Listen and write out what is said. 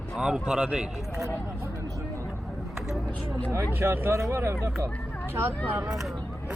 Ama bu para değil. Ay, kağıtları var, evde kaldı. Kağıt paralar var.